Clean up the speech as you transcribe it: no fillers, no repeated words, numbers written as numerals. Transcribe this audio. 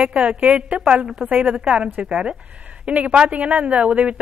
கேட்டு செய்யறதுக்கு ஆரம்பிச்சிருக்காரு. இன்னைக்கு பாத்தீங்கன்னா இந்த உதவி.